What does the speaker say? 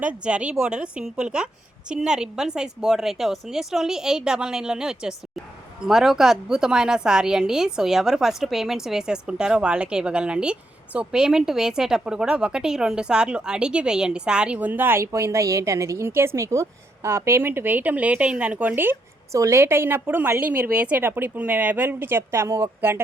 Zari border, సింపుల్గా చిన్న ribbon size border అయితే వస్తుంది. జస్ట్ ఓన్లీ 899లోనే వచ్చేస్తుంది. మరొక అద్భుతమైన శారీ అండి. సో ఎవరు ఫస్ట్ పేమెంట్స్ వేసేసుకుంటారో వాళ్ళకే ఇవ్వగలనండి. సో పేమెంట్ వేసేటప్పుడు కూడా ఒకటి రెండు సార్లు అడిగి వేయండి, శారీ ఉందా, అయిపోయిందా, ఏంటి అనేది. ఇన్ కేస్ మీకు పేమెంట్ వేయటం లేట్ అయింది అనుకోండి, సో లేట్ అయినప్పుడు మళ్ళీ మీరు వేసేటప్పుడు, ఇప్పుడు మేము అవైలబిలిటీ చెప్తాము, ఒక గంట.